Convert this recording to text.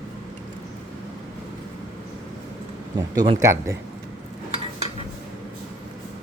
เนี่ยดูมันกัดเลย